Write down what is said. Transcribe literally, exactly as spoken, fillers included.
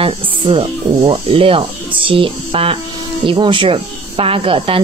四、五、六、七、八，一共是八个单。